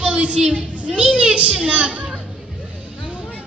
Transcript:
Полетів, змінюючи напрям.